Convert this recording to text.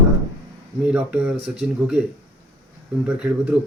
Me doctor Sachin Ghuge, Pimparkhed Budruk.